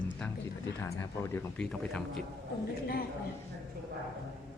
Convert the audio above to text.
ตั้งจิตอธิษฐานนะครับเพราะเดี๋ยวหลวงพี่ต้องไปทำกิจ องค์แรกๆเลย